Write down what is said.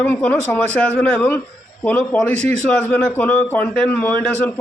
কোনো সমস্যা আসবে না এবং কোনো পলিসি ইস্যু আসবে না, কোনো কন্টেন্ট মনিটাইজেশন।